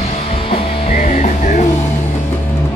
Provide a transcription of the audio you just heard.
In the news.